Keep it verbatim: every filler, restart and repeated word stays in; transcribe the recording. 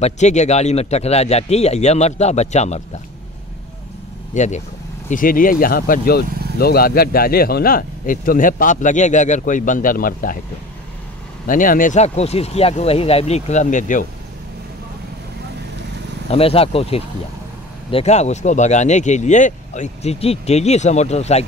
बच्चे के गाड़ी में टकरा जाती, यह मरता, बच्चा मरता। यह देखो, इसीलिए यहाँ पर जो लोग आदत डाले हो ना, ये तुम्हें पाप लगेगा अगर कोई बंदर मरता है तो। मैंने हमेशा कोशिश किया कि वही राइवली क्लब में दो, हमेशा कोशिश किया। देखा, उसको भगाने के लिए इतनी तेज़ी से मोटरसाइकिल।